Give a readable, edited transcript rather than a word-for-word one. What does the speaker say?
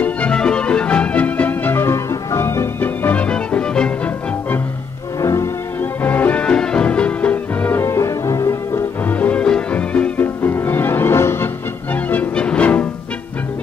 (no speech)